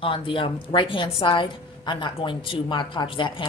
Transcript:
On the right-hand side, I'm not going to Mod Podge that panel.